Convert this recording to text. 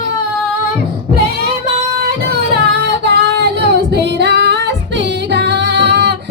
ప్రేమానురాగాలు స్థిరాస్తిగా.